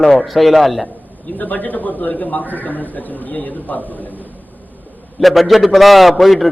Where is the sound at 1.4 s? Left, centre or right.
Left.